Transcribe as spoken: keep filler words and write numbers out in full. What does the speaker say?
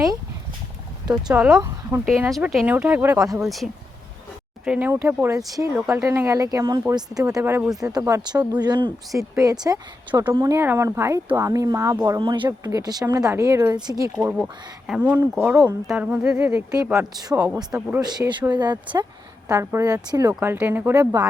নেই। তো চলো, এখন ট্রেন আসবে, ট্রেনে উঠে একবারে কথা বলছি। ট্রেনে উঠে পড়েছি। লোকাল ট্রেনে গেলে কেমন পরিস্থিতি হতে পারে বুঝতে তো পারছো। দুজন সিট পেয়েছে, ছোটো মণি আর আমার ভাই। তো আমি, মা, বড় মণি সব গেটের সামনে দাঁড়িয়ে রয়েছি। কি করব, এমন গরম, তার মধ্যে দিয়ে দেখতেই পারছো অবস্থা পুরো শেষ হয়ে যাচ্ছে। তারপরে যাচ্ছি লোকাল ট্রেনে করে বাড়ি।